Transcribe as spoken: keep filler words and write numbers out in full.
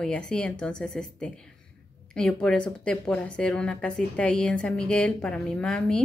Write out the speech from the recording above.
Y así. Entonces, este, yo por eso opté por hacer una casita ahí en San Miguel para mi mami.